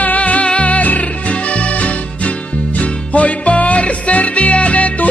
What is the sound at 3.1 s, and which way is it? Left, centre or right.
Music, left.